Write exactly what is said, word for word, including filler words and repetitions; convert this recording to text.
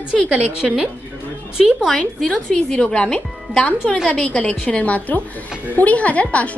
এই কালেকশনের three point zero three zero গ্রামে দাম চলে যাবে এই কালেকশনের মাত্র কুড়ি হাজার পাঁচশো।